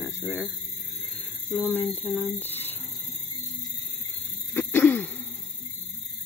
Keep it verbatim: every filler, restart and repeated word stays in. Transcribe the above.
So they're low maintenance.